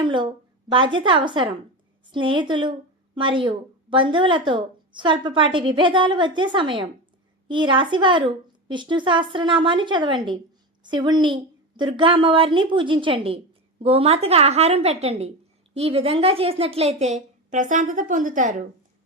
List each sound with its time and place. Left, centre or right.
0.0 s a woman's voice: centre